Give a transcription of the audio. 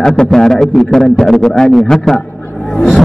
Aka tare ake karanta Alƙur'ani haka.